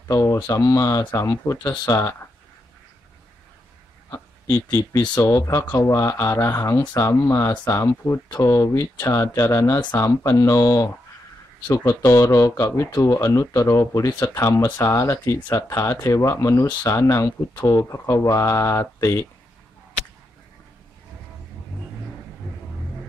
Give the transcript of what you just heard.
โตสัมมาสัมพุทธัสสะ อิติปิโสภควาอะระหังสัมมาสัมพุทโธวิชชาจรณสัมปันโน สุคโตโลกวิทูอนุตตโรปุริสธรรมสารถิสัทธาเทวมนุสสานังพุทโธภควาติ